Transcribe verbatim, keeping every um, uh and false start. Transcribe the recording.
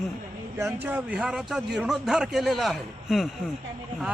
त्यांच्या विहाराचा जीर्णोद्धार केलेला आहे. हं, हं.